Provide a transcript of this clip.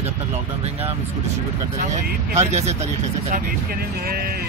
जब तक लॉकडाउन रहेगा हम इसको डिस्ट्रीब्यूट करते रहेंगे, हर जैसे तरीके से करेंगे। ईद के दिन जो है।